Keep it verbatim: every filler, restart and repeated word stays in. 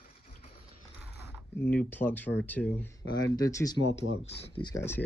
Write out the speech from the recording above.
New plugs for her too. Uh, they're two small plugs, these guys here.